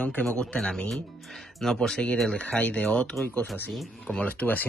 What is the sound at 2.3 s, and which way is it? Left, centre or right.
Speech, left.